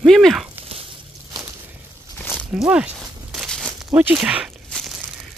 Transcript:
Meow meow. What? What you got?